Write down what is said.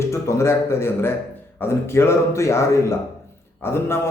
ಎಷ್ಟು ತೊಂದರೆ ಆಗ್ತಾ ಇದೆ ಅಂದರೆ ಅದನ್ನು ಕೇಳೋರಂತೂ ಯಾರೂ ಇಲ್ಲ. ಅದನ್ನು.